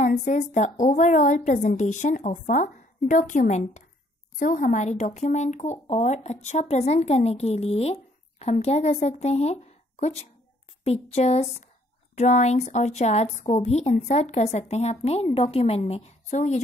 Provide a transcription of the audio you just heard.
Enhances the overall presentation of a document. So हमारे document को और अच्छा प्रेजेंट करने के लिए हम क्या कर सकते हैं, कुछ पिक्चर्स, ड्राइंग्स और चार्ट्स को भी इंसर्ट कर सकते हैं अपने डॉक्यूमेंट में। सो ये।